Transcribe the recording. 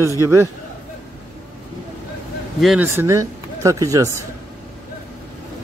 Gibi yenisini takacağız.